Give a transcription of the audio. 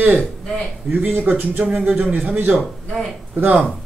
네. 6이니까 중점 연결 정리 3이죠? 네. 그 다음.